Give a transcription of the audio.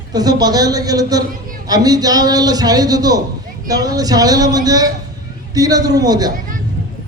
तसं बघायला गेलं तर आम्ही ज्या वेळेला शाळेत होतो त्यावेळेला शाळेला म्हणजे तीनच रूम होत्या.